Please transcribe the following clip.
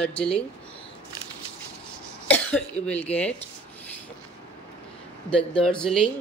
Darjeeling, you will get the Darjeeling.